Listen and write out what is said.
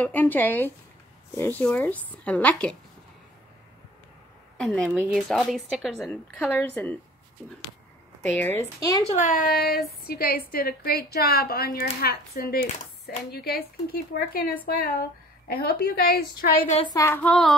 MJ, there's yours. I like it. And then we used all these stickers and colors, and there's Angela's. You guys did a great job on your hats and boots, and you guys can keep working as well. I hope you guys try this at home.